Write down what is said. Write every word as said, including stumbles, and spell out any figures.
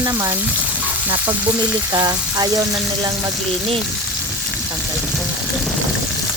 Naman na pag bumili ka, ayaw na nilang maglinis. Tanggalin ko nga ito.